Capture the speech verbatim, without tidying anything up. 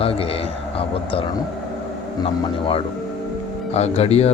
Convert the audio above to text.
అలాగే అబద్ధాలను నమ్మనివాడు. ఆ గడియారం.